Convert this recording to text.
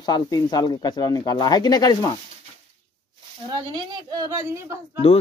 साल 3 साल के कचरा निकाला है कि नहीं करिश्मा? रजनी बस। 2।